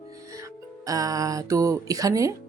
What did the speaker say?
তো এখানে।